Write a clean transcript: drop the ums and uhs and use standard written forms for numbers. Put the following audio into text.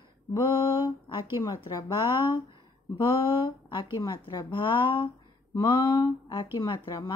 ब आ की मात्रा बा, भ आ की मात्रा भा, म आ की मात्रा।